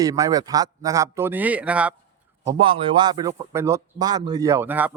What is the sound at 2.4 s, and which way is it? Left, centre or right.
A man's voice, centre.